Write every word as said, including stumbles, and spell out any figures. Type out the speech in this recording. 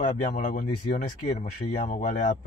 Poi abbiamo la condivisione schermo, scegliamo quale app.